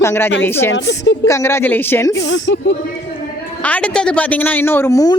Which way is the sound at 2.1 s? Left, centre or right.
Left.